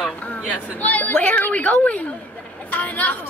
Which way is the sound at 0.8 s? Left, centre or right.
Left.